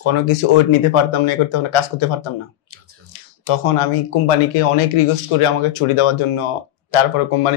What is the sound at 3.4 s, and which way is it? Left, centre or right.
Speech, left.